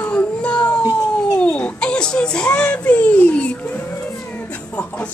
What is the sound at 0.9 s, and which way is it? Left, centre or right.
Whimper, centre.